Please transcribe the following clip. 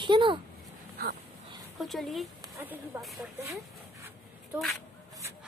ठीक है ना। हाँ, तो चलिए आगे की बात करते हैं। तो।